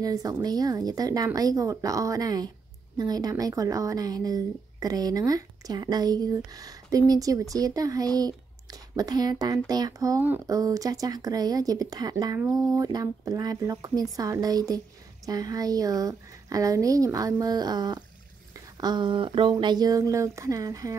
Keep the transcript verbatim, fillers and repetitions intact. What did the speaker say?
នៅស្រុកនេះនិយាយទៅដាំអីក៏ល្អដែរហ្នឹងហើយដាំអីក៏ល្អដែរនៅកូរ៉េហ្នឹងណាចាដីគឺដូចមានជីវជាតិហើយបើថាតាមផ្ទះផងអឺចាស់ចាស់កូរ៉េនិយាយពីថាដាំអូយដាំបន្លែប្លុកគ្មានសល់ដីទេចាហើយឥឡូវនេះខ្ញុំឲ្យមើលអឺអឺរោងដែលយើងលើកថ្នាលថា។